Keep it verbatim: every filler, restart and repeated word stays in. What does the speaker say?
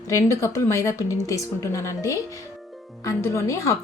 రెండు కప్పులు మైదా పిండిని తీసుకుంటున్నానండి. అందులోనే హాఫ్.